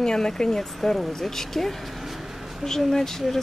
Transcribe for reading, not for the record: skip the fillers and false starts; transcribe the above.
У меня наконец-то розочки уже начали.